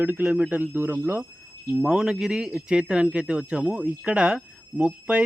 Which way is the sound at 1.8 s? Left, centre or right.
Centre.